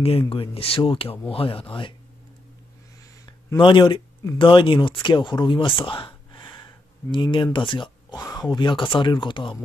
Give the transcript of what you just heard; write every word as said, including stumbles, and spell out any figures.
間軍に勝機はもはやない。何より第二の月は滅びました。人間たちが脅かされることはも